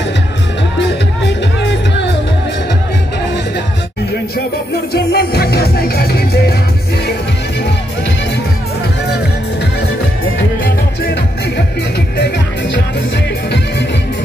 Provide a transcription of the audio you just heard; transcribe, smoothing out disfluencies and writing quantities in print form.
সব আপনার জন্য ঢাকা।